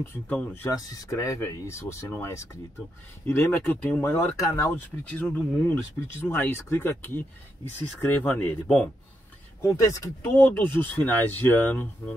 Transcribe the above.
Então já se inscreve aí se você não é inscrito. E lembra que eu tenho o maior canal de espiritismo do mundo, Espiritismo Raiz. Clica aqui e se inscreva nele. Bom, acontece que todos os finais de ano, no